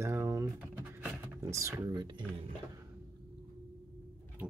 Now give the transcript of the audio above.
Down and screw it in.